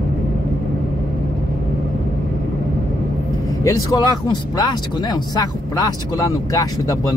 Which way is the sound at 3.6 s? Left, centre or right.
Centre.